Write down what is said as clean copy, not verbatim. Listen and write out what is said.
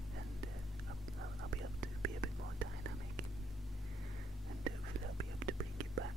And I'll be able to be a bit more dynamic, and hopefully I'll be able to bring you back.